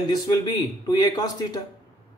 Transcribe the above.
This will be 2a cos theta.